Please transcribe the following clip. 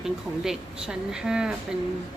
เป็นของเด็กชั้น 5 เป็น